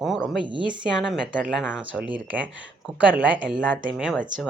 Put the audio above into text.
ரொம்ப ஈஸியான மெத்தடில் நான் சொல்லியிருக்கேன். குக்கரில் எல்லாத்தையுமே வச்சு.